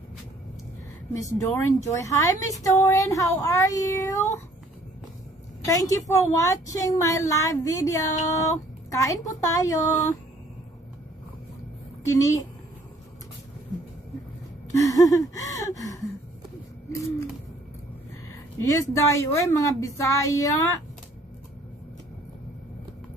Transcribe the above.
Miss Doran Joy. Hi, Miss Doran. How are you? Thank you for watching my live video. Kain po tayo. Kini. Yes, day, oy, mga Bisaya.